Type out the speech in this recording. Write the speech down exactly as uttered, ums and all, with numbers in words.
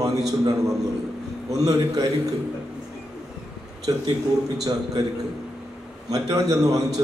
വാങ്ങിച്ചുകൊണ്ടാണ് വന്നത്. ഒന്നൊരു കരിക്ക്, ചെത്തി കൂർപ്പിച്ച കരിക്ക്. മറ്റവൻ ചെന്ന് വാങ്ങിച്ചത്.